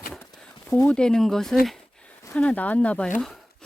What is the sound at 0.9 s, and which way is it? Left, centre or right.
Speech, centre.